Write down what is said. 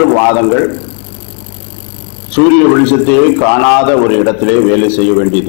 மாதங்கள் சூரிய வெளிச்சத்தையே காணாத ஒரு இடத்திலே வேலை செய்ய வேண்டியது.